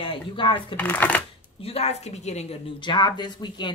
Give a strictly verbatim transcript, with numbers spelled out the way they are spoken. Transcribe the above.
You guys could be, you guys could be getting a new job this weekend.